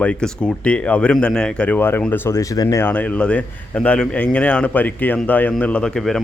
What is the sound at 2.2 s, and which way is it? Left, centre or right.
Speech, left.